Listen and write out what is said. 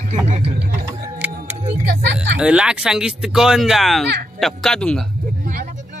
लाख सांगिस तर कोण जांग टपका दूंगा.